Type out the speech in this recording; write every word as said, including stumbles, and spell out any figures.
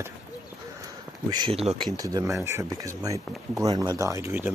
We should look into dementia because my grandma died with dementia.